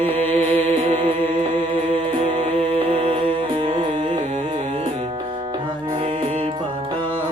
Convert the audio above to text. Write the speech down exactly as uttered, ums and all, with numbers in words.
হায় বাদাম।